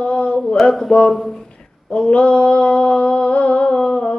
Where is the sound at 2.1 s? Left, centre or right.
Left.